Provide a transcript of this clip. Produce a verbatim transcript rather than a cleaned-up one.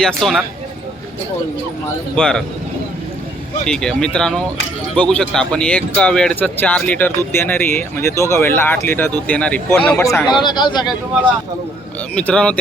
जास्त होणार. बरं, ठीक आहे. मित्रांनो, बघू शकता आपण, एका वेळचं चार लिटर दूध देणारी आहे, म्हणजे दोघं वेळेला आठ लिटर दूध देणारी. फोन नंबर सांगा बरं. मित्रांनो.